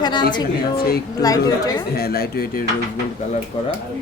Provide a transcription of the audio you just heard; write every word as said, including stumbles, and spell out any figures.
এখানে আছে একটু হ্যাঁ, লাইট ওয়েটের rose gold colour করা।